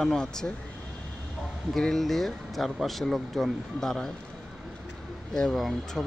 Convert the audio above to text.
আছে গ্রিল দিয়ে, চারপাশে লোকজন দাঁড়ায় এবং ছবি।